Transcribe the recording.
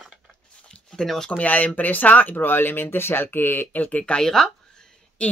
Tenemos comida de empresa y probablemente sea el que caiga.